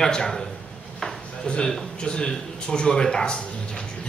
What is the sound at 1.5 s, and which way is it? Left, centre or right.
A man's voice, left.